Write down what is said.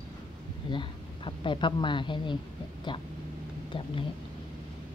เห็นไหมพับไปพับมาแค่นี้จับ อย่างนี้